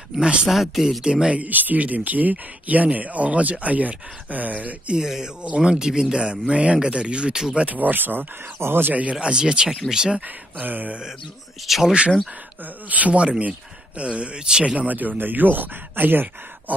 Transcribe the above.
Məsləhət deyil demək istəyirdim ki, yəni ağac əgər onun dibində müəyyən qədər rütubət varsa, ağac əgər əziyyət çəkmirsə, çalışın suvarmayın çiçəkləmə dövründə. Yox, əgər